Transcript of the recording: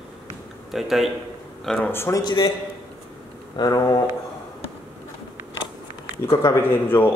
大体初日で床壁天井。